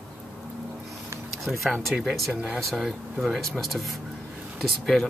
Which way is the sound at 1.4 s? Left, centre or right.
Centre.